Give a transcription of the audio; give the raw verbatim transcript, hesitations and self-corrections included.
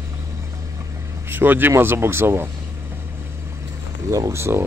Все, Дима забуксовал. Забуксовал.